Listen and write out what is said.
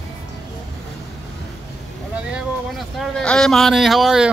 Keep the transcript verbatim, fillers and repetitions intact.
Hola Diego, buenas tardes. Hey Manny, how are you?